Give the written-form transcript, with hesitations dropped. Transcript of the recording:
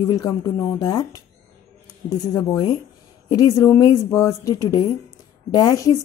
You will come to know that this is a boy. It is Rumi's birthday today. Dash is